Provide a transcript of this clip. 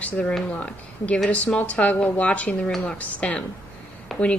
To the rimlock. Give it a small tug while watching the rimlock stem. When you